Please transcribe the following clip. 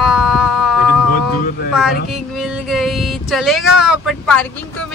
लेकिन बहुत दूर रहेगा। पार्किंग मिल गई, चलेगा, बट पार्किंग तो।